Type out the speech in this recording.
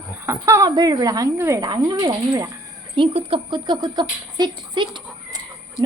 ಹಾಂ, ಬೇಡ ಬೇಡ, ಹಂಗೆ ಬೇಡ, ಹಂಗೆ ಬೇಡ, ಹಂಗೆ ಬೇಡ. ನೀನು ಕುತ್ಕೋ, ಕುತ್ಕೋ, ಕುತ್ಕೋ. Sit, sit.